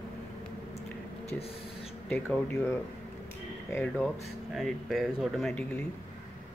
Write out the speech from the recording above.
Just take out your AirDots and it pairs automatically.